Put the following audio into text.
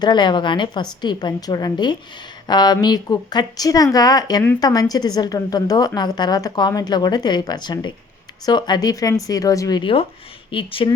లేవగానే ఫస్ట్ ఈ పని చూడండి. మీకు ఖచ్చితంగా ఎంత మంచి రిజల్ట్ ఉంటుందో నాకు తర్వాత కామెంట్లో కూడా తెలియపరచండి. సో అది ఫ్రెండ్స్ ఈరోజు వీడియో. ఈ చిన్న